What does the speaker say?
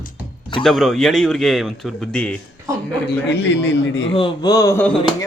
ಸಿದ್ಧ ಬ್ರೋ, ಹೇಳಿ ಇವ್ರಿಗೆ ಒಂಚೂರು ಬುದ್ಧಿ. ಇಲ್ಲಿ ಇಲ್ಲಿ ಇಲ್ಲಿ.